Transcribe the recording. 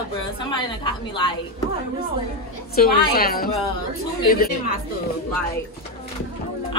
Bro, somebody done caught me like too many times, bro. Too many in my stuff. Like.